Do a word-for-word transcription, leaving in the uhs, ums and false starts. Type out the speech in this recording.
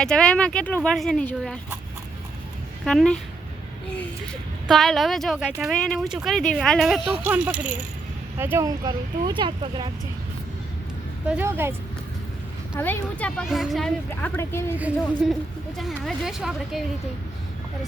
હવે એમાં કેટલું બળશે નહીં જોયું યાર કરને. તો હાલ હવે જો ગાઈસ, હવે એને ઊંચું કરી દેવી. હાલ હવે તું ફોન પકડી લે. હવે જો હું કરું, તું ઊંચા જ પગ રાખજે. તો જો ગાઈસ, હવે એ ઊંચા પગ રાખશે. હવે આપણે કેવી રીતે જો ઊંચા, હવે જોઈશું આપણે કેવી રીતે.